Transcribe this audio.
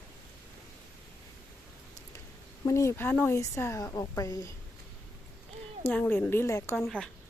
มื้อนี้พาน้องลิซ่าออกไป ย่างเล่น relax ก่อนค่ะ